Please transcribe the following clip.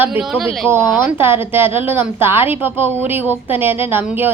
ಬಿಕ್ಕು ಬಿಕ್ಕು ಅಂತ ಇರುತ್ತೆ. ಅದರಲ್ಲೂ ನಮ್ಮ ತಾರಿ ಪಾಪ ಊರಿಗೆ ಹೋಗ್ತಾನೆ ಅಂದರೆ ನಮಗೆ.